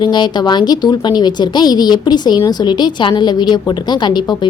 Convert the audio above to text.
பெருங்காயத்தை வாங்கி தூள் பண்ணி வச்சுருக்கேன். இது எப்படி செய்யணும்னு சொல்லிட்டு சேனலில் வீடியோ போட்டிருக்கேன், கண்டிப்பாக போய்.